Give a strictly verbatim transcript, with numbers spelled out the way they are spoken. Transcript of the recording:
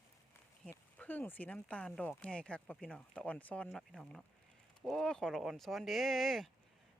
เห็ดผึ้งสีน้ำตาลดอกใหญ่คักป่ะพี่น้องแต่อ่อนซ้อนเนาะพี่น้องเนาะ โอ้ขอเราอ่อนซ้อนเด้